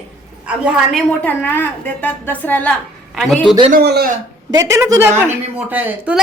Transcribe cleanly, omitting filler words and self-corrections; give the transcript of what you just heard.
लहाने मोठ्यांना देतात दसऱ्याला. आणि मग तू दे ना मला. देते ना तुला पण. लहान आहे, मी मोठा आहे. तुला.